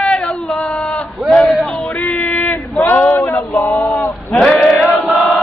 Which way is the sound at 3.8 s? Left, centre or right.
Left.